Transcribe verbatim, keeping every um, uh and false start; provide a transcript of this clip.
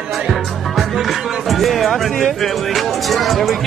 Yeah, I see it. There we go.